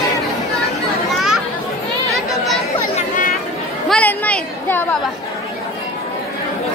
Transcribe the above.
मला माहित, द्या बाबा.